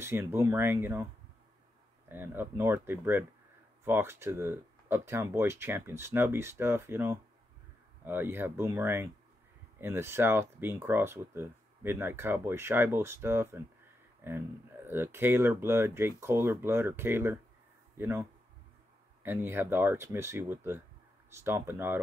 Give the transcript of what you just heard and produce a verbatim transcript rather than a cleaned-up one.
And Boomerang, you know. And up north they bred Fox to the Uptown Boys Champion Snubby stuff, you know. Uh, you have Boomerang in the south being crossed with the Midnight Cowboy Shibo stuff, and, and the Kaler blood, Jake Kohler blood, or Kaler, you know. And you have the Arts Missy with the Stompanato.